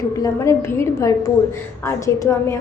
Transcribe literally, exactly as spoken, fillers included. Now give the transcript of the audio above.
ঢুকলাম, মানে ভিড় ভরপুর। আর যেহেতু আমি।